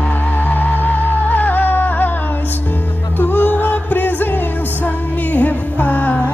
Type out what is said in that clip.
Tua presença me refaz.